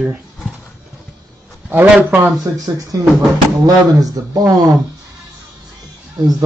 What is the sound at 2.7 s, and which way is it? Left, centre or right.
Speech, right.